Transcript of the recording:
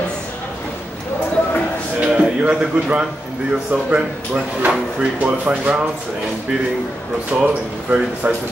You had a good run in the US Open, going through three qualifying rounds and beating Rosol in a very decisive